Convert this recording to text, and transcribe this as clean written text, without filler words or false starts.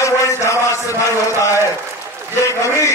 वही जाबाज सिपाही होता है। ये कभी।